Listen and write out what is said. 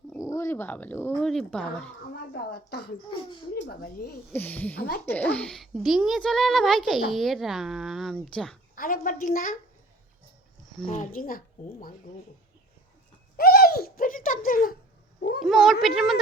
ওরে বাবা রে, ওরে বাবা। আমার বাবা তাহলে, ওরে বাবা রে, আমার তো। ডিঙিয়ে চলে এলো ভাইকে। এ রাম, যা। আরেকবার ডিঙা, হ্যাঁ ডিঙা। ও মা গো, এই এই পেটে তাপ দে না। ওর পেটের মধ্যে।